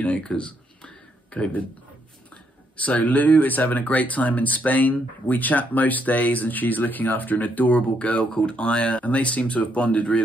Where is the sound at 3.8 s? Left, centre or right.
Left.